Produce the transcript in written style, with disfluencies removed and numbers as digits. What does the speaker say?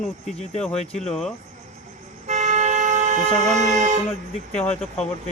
উত্তেজিত হয়েছিল, প্রশাসন কোনো দিক থেকে হয়তো খবর।